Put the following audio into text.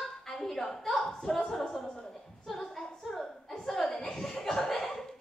I'm Hero とソロソロソロソロで。ソロ、あ、ソロ。あ、ソロでね。ごめん。